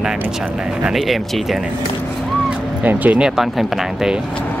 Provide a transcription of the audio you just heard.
ដែរមានច្រើនដែរអានេះ AMG ទេនេះ AMG នេះអត់ទាន់ឃើញប៉ុណ្ណឹងទេ។